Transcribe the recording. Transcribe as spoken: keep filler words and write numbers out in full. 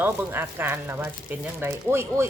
รอเบิ่งอาการล่ะว่าสิเป็นจั่งใดอุ้ยอุ้ย.